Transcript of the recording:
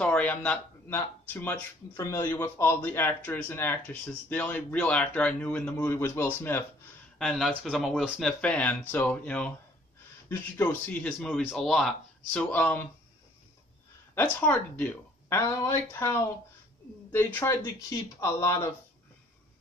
Sorry, I'm not too much familiar with all the actors and actresses. The only real actor I knew in the movie was Will Smith, and that's because I'm a Will Smith fan. So, you know, you should go see his movies a lot. So, that's hard to do. And I liked how they tried to keep a lot of